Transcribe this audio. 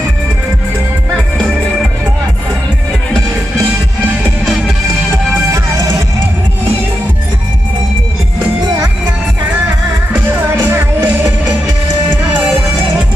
เหมือนนางสาวไทย